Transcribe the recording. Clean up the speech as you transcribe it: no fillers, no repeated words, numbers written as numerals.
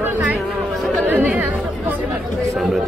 सामने।